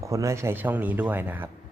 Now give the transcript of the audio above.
คนก็ใช้ช่องนี้ด้วยนะครับ